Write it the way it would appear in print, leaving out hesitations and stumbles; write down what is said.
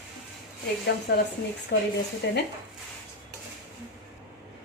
એકદમ સરસ મિક્સ કરી દઈશું તેને.